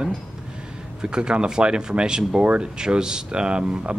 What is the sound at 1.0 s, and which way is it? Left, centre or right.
Speech, centre.